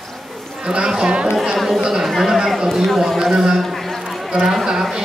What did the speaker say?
สนาม2โปรแกรมลงสนามแล้วนะครับตอนนี้วอร์มแล้วนะฮะ สนาม3A